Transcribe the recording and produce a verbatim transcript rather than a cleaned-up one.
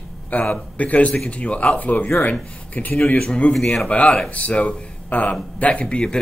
uh, because the continual outflow of urine continually is removing the antibiotics. So um, that can be a bit